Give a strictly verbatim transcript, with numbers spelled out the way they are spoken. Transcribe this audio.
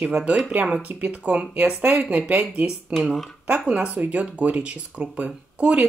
Водой, прямо кипятком, и оставить на пять-десять минут. Так у нас уйдет горечь из крупы. Курица.